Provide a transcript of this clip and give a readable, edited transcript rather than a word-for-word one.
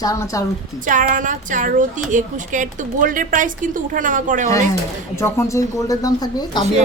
4 আনা 4 রত্তি। 4 আনা 4 রতি, 21 ক্যারেট। তো গোল্ডের প্রাইস কিন্তু উঠানামা করে অনেক। হ্যাঁ, যখন যে গোল্ডের দাম থাকবে।